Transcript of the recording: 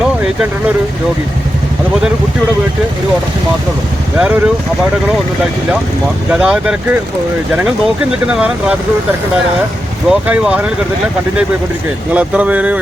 800 ഒരു രോഗി, അതുപോലെ തന്നെ ഒരു കുട്ടിയുടെ വീട്ടിൽ ഒരു ഓട്ടോറിക്ഷ മാത്രമേ ഉള്ളൂ. വേറൊരു അപകടങ്ങളോ ഒന്നും ഉണ്ടായിട്ടില്ല. ഗതാഗത തിരക്ക് ജനങ്ങൾ നോക്കി നിൽക്കുന്ന കാരണം ട്രാഫിക് തിരക്കുണ്ടായാതെ ബ്ലോക്കായി വാഹനങ്ങൾ കിടന്നിട്ടില്ല, കണ്ടിന്യൂ ആയി പോയിക്കൊണ്ടിരിക്കുകയാണ്. നിങ്ങൾ എത്ര പേര്?